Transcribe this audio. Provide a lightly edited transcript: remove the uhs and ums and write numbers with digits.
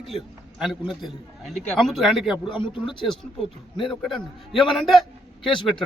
లేదు ఆయనకున్న తెలివి. అమ్ముతూ హ్యాండిక్యాప్డ్ అమ్ముతున్నాడు, చేస్తున్నాడు, పోతున్నాడు. నేను ఒక్కటే అన్నా, ఏమనంటే కేసు పెట్టాడు.